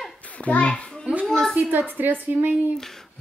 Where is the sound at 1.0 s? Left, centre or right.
Right.